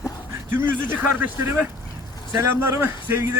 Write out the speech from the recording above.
Tüm yüzücü kardeşlerime selamlarımı, sevgilerimi.